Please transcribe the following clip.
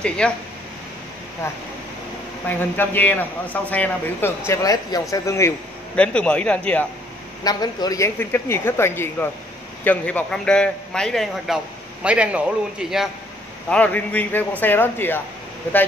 Chị nhé. Màn hình cam dê nè, ở sau xe là biểu tượng Chevrolet, dòng xe thương hiệu đến từ Mỹ nè anh chị ạ. Năm cánh cửa thì dán phim cách nhiệt hết toàn diện rồi. Trần thì bọc 5D, máy đang hoạt động, máy đang nổ luôn anh chị nha. Đó là riêng nguyên theo con xe đó anh chị ạ. Người ta.